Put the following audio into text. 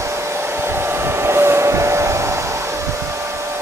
(no speech)